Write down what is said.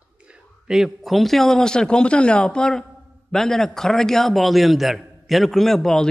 Peki komutan alamazsa komutan ne yapar? Ben de karargaha bağlıyım der. Genelkurmaya bağlıyım.